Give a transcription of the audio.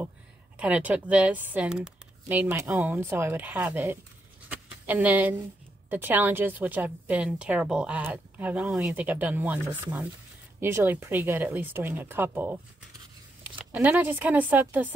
I kind of took this and made my own so I would have it. And then the challenges, which I've been terrible at. I don't even think I've done one this month. Usually pretty good, at least doing a couple. And then I just kind of set this